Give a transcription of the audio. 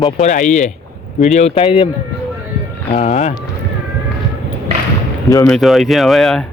બપોરે આવીએ, વિડીયો ઉતારી દે. હા, જો મિત્રો, અહીંથી હવે.